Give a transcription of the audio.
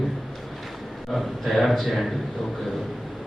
తయారు చేయండి. ఒక.